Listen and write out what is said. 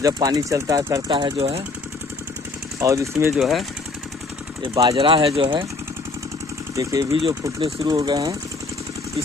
जब पानी चलता है करता है जो है। और इसमें जो है ये बाजरा है जो है, देखिए भी जो फूटने शुरू हो गए हैं।